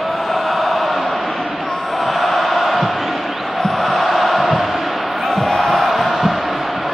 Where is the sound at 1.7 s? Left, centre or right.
Centre.